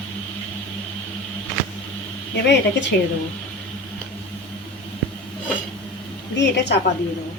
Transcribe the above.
এবার এটাকে ছেড়ে দেবো, দিয়ে এটা চাপা দিয়ে দেবো।